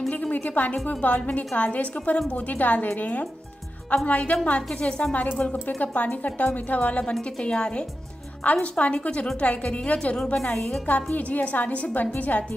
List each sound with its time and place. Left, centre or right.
0.1 s a woman's voice: left
5.1 s a woman's voice: left
10.9 s a woman's voice: left